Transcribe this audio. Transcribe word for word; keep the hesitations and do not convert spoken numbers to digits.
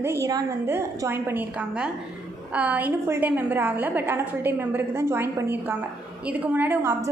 Iran வந்து join பண்ணியிருக்காங்க. இன்னும் full time member ஆகலை, பட் ஆனால் ஃபுல் டைம் மெம்பருக்கு தான் ஜாயின் பண்ணியிருக்காங்க. இதுக்கு முன்னாடி அவங்க அப்சர்வ்.